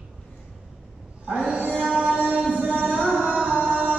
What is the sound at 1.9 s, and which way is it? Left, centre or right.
Music, right.